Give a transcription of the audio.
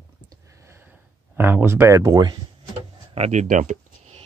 I was a bad boy. I did dump it.